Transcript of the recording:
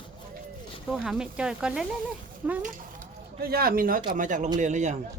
โทรหาแม่จอยก่อนเร็วๆๆมามา ย่ามีน้อยกลับมาจากโรงเรียนหรือยัง